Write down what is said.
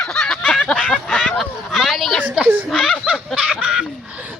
Maligasgas.